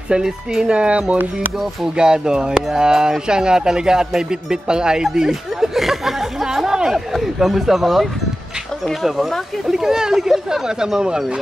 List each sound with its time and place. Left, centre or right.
0.1 s speech: right
2.0 s speech: centre
5.8 s a sound: centre
6.4 s chatter: centre
7.2 s speech: centre